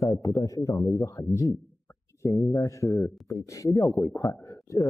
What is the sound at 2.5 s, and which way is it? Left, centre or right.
Speech, left.